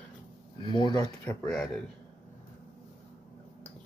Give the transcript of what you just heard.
More Dr. Pepper added.